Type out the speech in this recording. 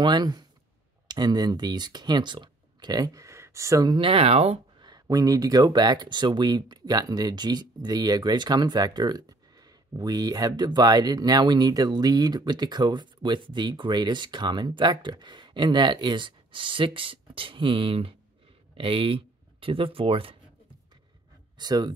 1, and then these cancel, okay? So now we need to go back. So we've gotten the greatest common factor. We have divided. Now we need to lead with the greatest common factor, and that is 16a to the fourth. So